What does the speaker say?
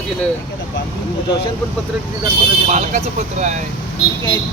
दिलं. जोशन पण पत्र किती तारखेला दिलं? मालकाचं पत्र आहे. ठीक आहे.